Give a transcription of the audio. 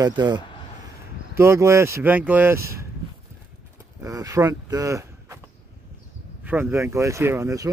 Got the door glass, vent glass, front vent glass here on this one.